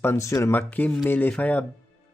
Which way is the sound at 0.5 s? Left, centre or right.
Left.